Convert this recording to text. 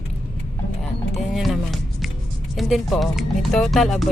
Ayan, tingnan nyo naman. Yan din po, oh. May total.